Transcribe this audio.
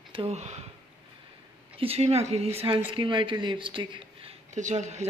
তো কিছুই মাখিনি, সানস্ক্রিন আর একটু লিপস্টিক। তো চল।